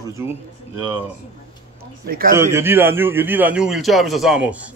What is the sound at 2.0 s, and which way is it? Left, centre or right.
Speech, right.